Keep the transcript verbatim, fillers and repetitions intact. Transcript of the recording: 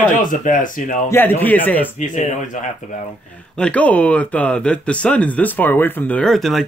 Joe's the best, you know. Yeah, the P S As. The P S A, yeah. No, don't have to battle. Like, oh, if uh, the, the sun is this far away from the Earth, and like.